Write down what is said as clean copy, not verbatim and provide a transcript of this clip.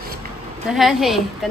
Tah hian hei kan.